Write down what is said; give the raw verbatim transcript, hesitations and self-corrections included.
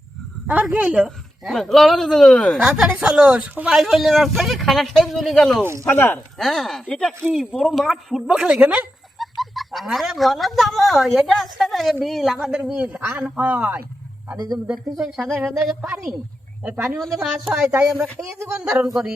আবার কি হইলো? হ্যাঁ? তাড়াতাড়ি চলো, সবাই চলে যাচ্ছে, কি খানার টাইম চলে গেল। ফাদার। হ্যাঁ। এটা কি বড় মাঠ, ফুটবল খেলে এখানে? আরে বলো যাবো, এটা আছে না এ বিল, আমাদের বিল, ধান হয়। আর এই যে দেখতেছ ওই সাদা সাদা যে পানি, ওই পানির মধ্যে মাছ হয়, তাই আমরা খেয়ে জীবন ধারণ করি।